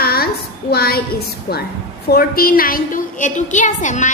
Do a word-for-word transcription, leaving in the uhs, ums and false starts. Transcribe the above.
Y square. Forty নাইনটো এইটো কি আছে?